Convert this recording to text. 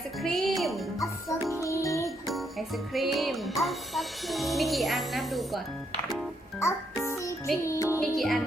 ศครีม ไอศครีม ไอศครีม ไอศครีม มีกี่อันนับดูก่อน ไอศครีม มีกี่อัน